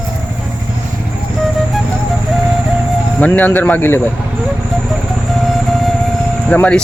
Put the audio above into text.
મનને અંદર માગી લે ભાઈ. તમારી.